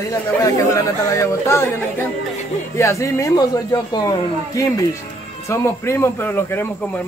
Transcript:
Dile a mi abuela que fulana la había botado, y no sé qué. Y así mismo soy yo con Kimbis. Somos primos, pero los queremos como hermanos.